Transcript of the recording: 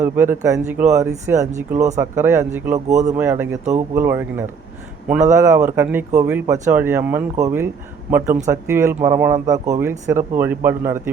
பேருக்கு 5 கிலோ அரிசி, 5 கிலோ சர்க்கரை, 5 கிலோ கோதுமை அடங்கிய தொகுப்புகள் வழங்கினர். முன்னதாக அவர் கன்னிக்கோவில், பச்சைவாழியம்மன் கோவில் மற்றும் சக்திவேல் பரமானந்தா கோவில் சிறப்பு வழிபாடு நடத்தி.